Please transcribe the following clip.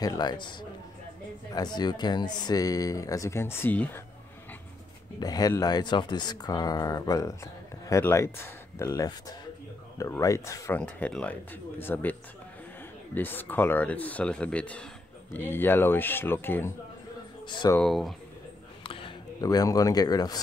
Headlights. As you can see, the headlights of this car, well, the headlight, the right front headlight is a bit discolored. It's a little bit yellowish looking. So the way I'm going to get rid of